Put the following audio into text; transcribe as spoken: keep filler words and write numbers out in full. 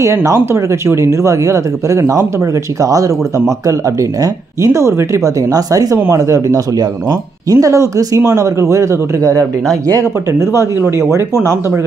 நாம் தமிழர் கட்சியுடைய நிர்வாகிகள், அதுக்கு பிறகு நாம் தமிழர் கட்சிக்கு ஆதரவு கொடுத்த மக்கள் அப்படின்னு இந்த ஒரு வெற்றி பார்த்தீங்கன்னா சரிசமமானது அப்படின்னு தான் சொல்லி ஆகணும். இந்த அளவுக்கு சீமான் அவர்கள் உயரத்தை தொட்டிருக்காரு அப்படின்னா ஏகப்பட்ட நிர்வாகிகளுடைய உழைப்பும் நாம் தமிழர்.